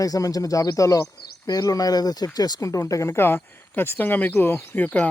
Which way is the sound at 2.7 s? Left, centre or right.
Left.